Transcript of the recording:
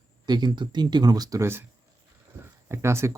কিন্তু তিনটি ঘনবস্তু রয়েছে, একটা আছে।